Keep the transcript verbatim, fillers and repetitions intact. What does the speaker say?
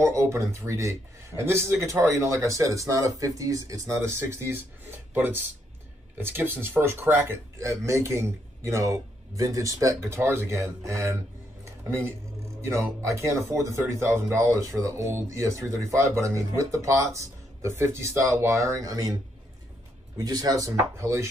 Open in three D. And this is a guitar, you know, like I said, it's not a fifties, it's not a sixties, but it's it's Gibson's first crack at, at making, you know, vintage spec guitars again. And I mean, you know, I can't afford the thirty thousand dollars for the old E S three thirty-five, but I mean, with the pots, the fifty style wiring, I mean, we just have some hellacious.